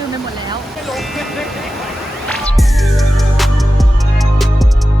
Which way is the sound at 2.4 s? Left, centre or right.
Centre.